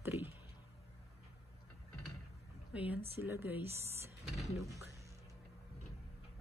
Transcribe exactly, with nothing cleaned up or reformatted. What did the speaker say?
Three. Ayan sila guys. Look.